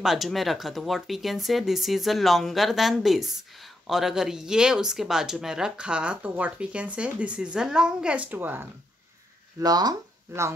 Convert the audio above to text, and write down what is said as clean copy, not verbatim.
बाजू में रखा तो what we can say, this is a longer than this. और अगर ये उसके बाजू में रखा तो what we can say, this is a longest one. Long, long.